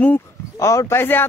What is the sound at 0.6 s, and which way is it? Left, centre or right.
Speech, left.